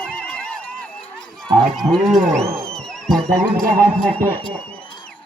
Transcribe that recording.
అబ్బో, పెద్ద గుడ్గా వాసినట్టే.